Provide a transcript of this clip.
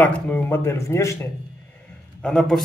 Тактную модель внешне. Она по